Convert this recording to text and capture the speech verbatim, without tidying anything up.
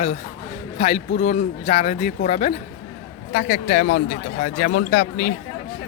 File পূরণ যারা দিয়ে করাবেন তাকে একটা অ্যামাউন্ট দিতে হয়। যেমনটা আপনি।